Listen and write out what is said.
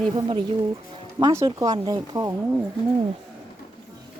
นี่เพิ่นบ่ได้อยู่ มาสุดก่อนได้พ้องูงู